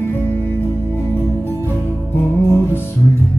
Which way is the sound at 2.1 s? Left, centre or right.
Left.